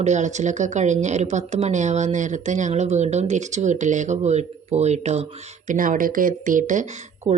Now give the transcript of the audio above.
മുടി കളച്ചിലൊക്കെ കഴിഞ്ഞ് ഒരു 10 മണിയാവാൻ നേരത്ത് ഞങ്ങൾ വീണ്ടും തിരിച്ച് വീട്ടിലേക്ക് പോയിട്ടോ. പിന്നെ അവിടെയൊക്കെ എത്തിയിട്ട്.